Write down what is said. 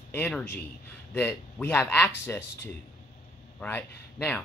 energy that we have access to, right? Now,